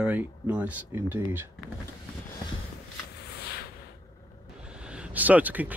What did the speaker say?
Very nice indeed. So to conclude.